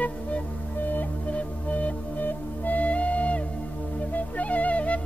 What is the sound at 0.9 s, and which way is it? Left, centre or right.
Music, left.